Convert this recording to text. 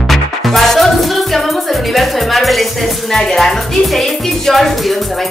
Para todos nosotros que amamos el universo de Marvel, esta es una gran noticia, y es que Joss Whedon se va a